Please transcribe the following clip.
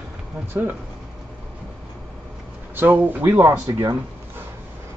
That's it. So we lost again.